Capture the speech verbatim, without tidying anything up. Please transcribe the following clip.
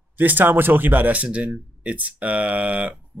This time we're talking about Essendon. It's a